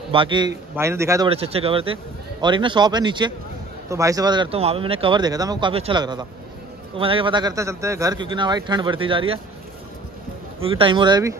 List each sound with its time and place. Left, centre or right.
0.1 s speech: centre
1.3 s speech: right
10.6 s speech: centre